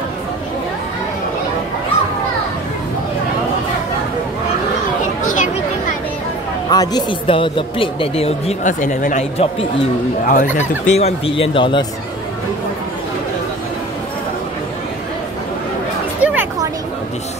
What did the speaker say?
You can eat everything like that. This is the plate that they will give us, and then when I drop it, I will have to pay $1 billion. It's still recording. This.